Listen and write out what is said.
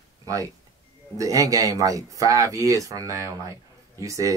Like the end game, like 5 years from now, like you said.